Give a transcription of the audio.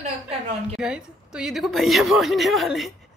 Guys तो ये देखो भैया पहुंचने वाले।